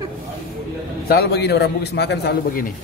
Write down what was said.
Selalu begini, orang Bugis makan selalu begini.